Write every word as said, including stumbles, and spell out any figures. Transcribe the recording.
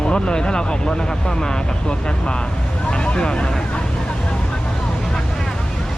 รถเลยถ้าเราออกรถนะครับ ก็มากับตัว crash bar กันเครื่องนะครับ